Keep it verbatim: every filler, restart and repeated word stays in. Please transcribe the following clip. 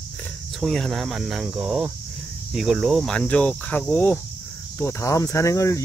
송이 하나 만난 거 이걸로 만족하고 또 다음 산행을.